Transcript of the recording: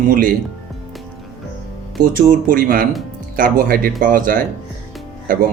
মূলে প্রচুর পরিমাণ কার্বোহাইড্রেট পাওয়া যায় এবং।